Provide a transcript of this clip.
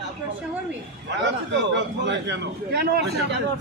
কেন? কেন?